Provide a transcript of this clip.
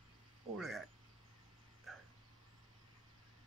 Oh, look at that.